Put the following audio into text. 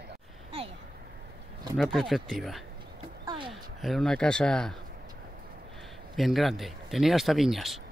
Una perspectiva. Era una casa bien grande, tenía hasta viñas.